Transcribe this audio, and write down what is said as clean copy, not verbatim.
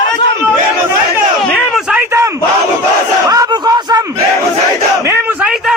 మేము సైతం బాబు కోసం, మేము సైతం.